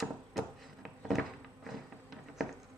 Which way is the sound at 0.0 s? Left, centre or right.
Centre.